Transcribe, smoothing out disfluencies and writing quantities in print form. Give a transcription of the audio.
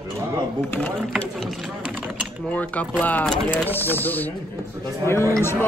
More Kapla, yes. New.